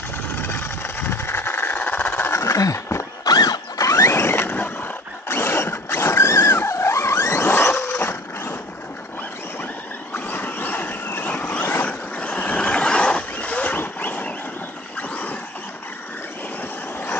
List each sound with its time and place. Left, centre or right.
0.4 s vehicle: left
1.1 s engine: left
2.2 s horse: left
3.3 s mechanisms: left
4.1 s vehicle: left
8.0 s a sound: left
10.1 s a sound: left
11.2 s vehicle: centre
11.7 s a sound: centre